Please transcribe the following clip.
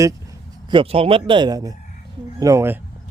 เกือบ 2 เมตรได้แล้วนี่ พี่น้องเอ้ย.